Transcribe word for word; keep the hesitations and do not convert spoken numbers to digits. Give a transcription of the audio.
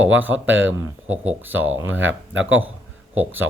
บอกว่าเขาเติม หกหกสอง นะครับ แล้วก็ หกสอง